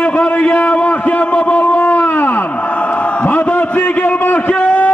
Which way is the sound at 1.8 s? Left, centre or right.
Left.